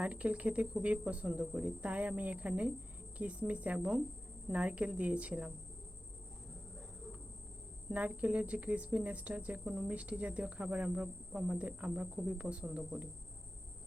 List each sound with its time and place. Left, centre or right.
0.0 s speech: right
7.9 s speech: right
9.6 s speech: centre